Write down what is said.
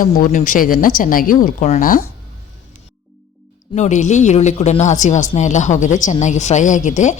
3 ನಿಮಿಷ ಇದನ್ನು ಚೆನ್ನಾಗಿ ಹುರ್ಕೊಳ್ಳೋಣ. ನೋಡಿ, ಇಲ್ಲಿ ಈರುಳ್ಳಿ ಕೂಡ ಹಸಿ ವಾಸನೆ ಎಲ್ಲ ಹೋಗಿದೆ, ಚೆನ್ನಾಗಿ ಫ್ರೈ ಆಗಿದೆ.